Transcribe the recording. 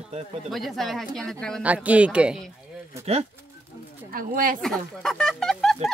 Vos ya sabes a quién le traigo. ¿A Quique? ¿A qué? A hueso.